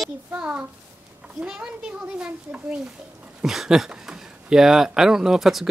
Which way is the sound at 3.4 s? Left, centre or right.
Centre.